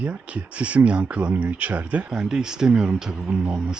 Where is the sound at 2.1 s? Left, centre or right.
Centre.